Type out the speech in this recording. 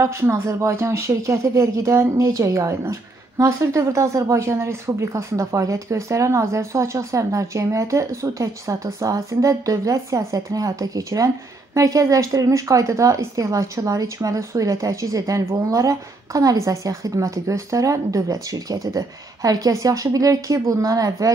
Construction Azərbaycan şirkəti vergidən necə yayınır? Müasir dövrdə Azərbaycan Respublikasında fəaliyyət göstərən Azərsu Açıq Səhmdar Cəmiyyəti su təchizatı sahəsində dövlət siyasətini həyata keçirən, mərkəzləşdirilmiş qaydada istehlakçıları içməli su ilə təchiz edən və onlara kanalizasiya xidməti göstərən dövlət şirkətidir. Hər kəs yaxşı bilir ki, bundan əvvəl